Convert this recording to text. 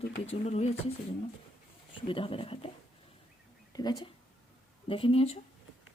পেজগুলো রয়েছে, সেজন্য সুবিধা হবে দেখাতে। ঠিক আছে, দেখে নিয়েছো।